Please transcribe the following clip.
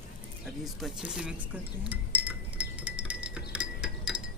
अभी इसको अच्छे से मिक्स करते हैं।